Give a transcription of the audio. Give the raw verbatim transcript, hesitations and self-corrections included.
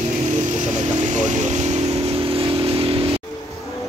Doon po sa may Kapitolyo.